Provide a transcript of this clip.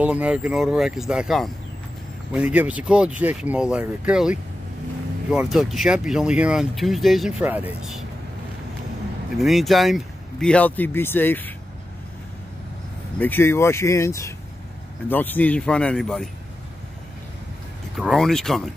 AllAmericanAutoWreckers.com. When you give us a call, just ask for Mo, Larry, or Curly. If you want to talk to Shemp, he's only here on Tuesdays and Fridays. In the meantime, be healthy, be safe. Make sure you wash your hands and don't sneeze in front of anybody. The corona's coming.